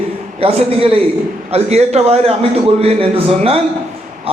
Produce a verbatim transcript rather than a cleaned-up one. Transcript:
வசதிகளை அதுக்கு ஏற்றவாறு அமைத்துக் கொள்வேன் என்று சொன்னால்.